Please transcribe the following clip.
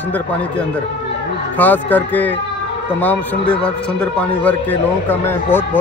सुंदरपानी के अंदर खास करके तमाम सुंदरपानी वर्ग के लोगों का मैं बहुत बहुत।